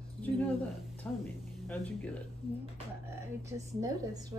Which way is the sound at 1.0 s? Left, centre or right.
Centre.